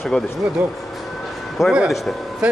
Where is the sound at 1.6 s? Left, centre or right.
Left.